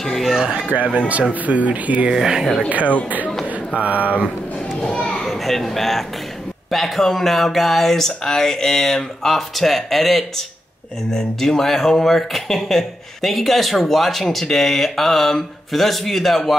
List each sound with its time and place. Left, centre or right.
0.0 s speech: centre
0.5 s speech: right
2.1 s speech: centre
3.7 s speech: right
4.8 s a child's voice: centre